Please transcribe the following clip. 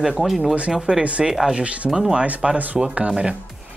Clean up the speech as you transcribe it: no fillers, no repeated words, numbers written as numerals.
Continua sem oferecer ajustes manuais para sua câmera.